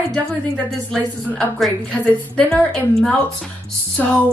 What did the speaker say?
I definitely think that this lace is an upgrade because it's thinner, it melts so